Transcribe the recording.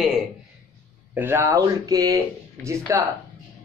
Raoult के जिसका।